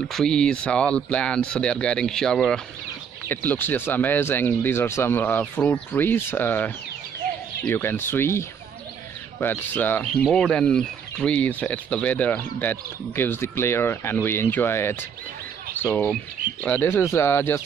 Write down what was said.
Trees, all plants, they are getting shower. It looks just amazing. These are some fruit trees you can see, but more than trees, it's the weather that gives the pleasure and we enjoy it. So this is just.